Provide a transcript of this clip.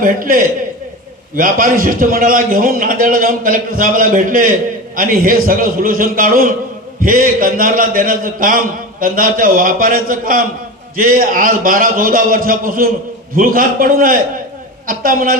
भेटले, व्यापारी शिष्टमंडळाला घेऊन नांदेडला जाऊन कलेक्टर साहेबाला भेटले आणि हे सगळं सोल्युशन काढून हे कंधारला देण्याचं काम, कंधारच्या व्यापाऱ्याचं काम जे आज 12-14 वर्षापासून धूळखात पडून आहे. आत्ता म्हणाले.